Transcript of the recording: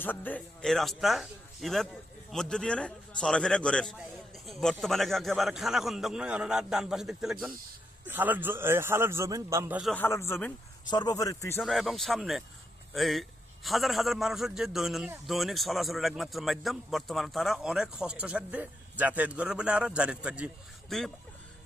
সাধ্যে এই রাস্তা ইবার মধ্য দিয়ে চলাফেরা গরের। বর্তমানে একেবারে খানাখন্দক নয়, অনরা ডান পাশে দেখতে লাইগ্গন হালর জমিন, বাম পাশে হালর জমিন, সর্বোপরি পিছনে এবং সামনে এই হাজার হাজার মানুষের যে দৈনিক চলাচলের একমাত্র মাধ্যম, বর্তমানে তারা অনেক কষ্টসাধ্যে যাতায়াত গরের বলে আঁরা জানিত পারছি। তুই।